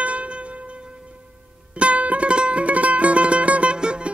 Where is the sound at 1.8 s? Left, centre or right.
Right.